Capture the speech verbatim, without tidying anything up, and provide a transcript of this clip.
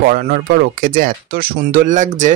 পরানোর পর ওকে যে এত সুন্দর লাগছে।